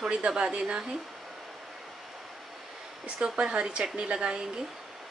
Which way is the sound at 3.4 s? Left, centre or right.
Right.